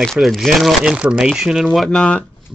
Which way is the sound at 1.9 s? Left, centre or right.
Centre.